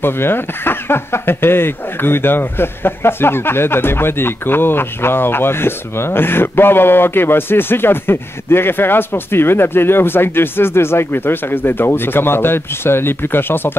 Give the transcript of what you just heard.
Pas vu un? Hey, coudonc. S'il vous plaît, donnez-moi des cours, je vais en voir plus souvent. Bon, ok. Bon, c'est ceux qui ont des références pour Steven, appelez-le au 526-2581, ça risque d'être drôle. Les commentaires les plus cochons sont